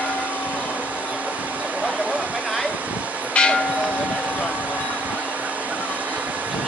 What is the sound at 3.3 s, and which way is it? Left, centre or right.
Church bell, left.